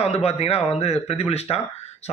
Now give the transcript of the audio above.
வந்து பார்த்தீங்கன்னா அவன் வந்து பிரதிபலிச்சிட்டான். ஸோ.